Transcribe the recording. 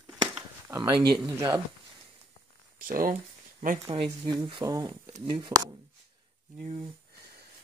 I might get a job. So, might buy new phone, new.